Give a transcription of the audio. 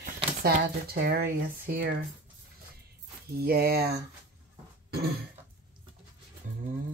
Sagittarius here. Yeah.